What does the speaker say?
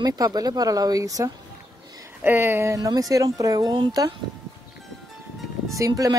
Mis papeles para la visa. No me hicieron preguntas. Simplemente.